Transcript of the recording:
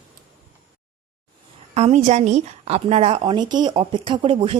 আমি জানি আপনারা অনেকেই অপেক্ষা করে বসে।